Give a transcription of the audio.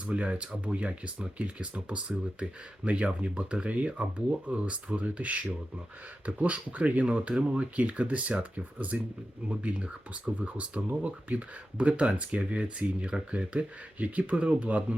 Дозволяють або якісно, кількісно посилити наявні батареї, або створити ще одну. Також Україна отримала кілька десятків мобільних пускових установок під британські авіаційні ракети, які переобладнано.